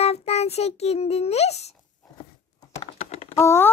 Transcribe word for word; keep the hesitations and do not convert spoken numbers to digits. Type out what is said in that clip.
Fotoğraftan çekindiniz? Oo.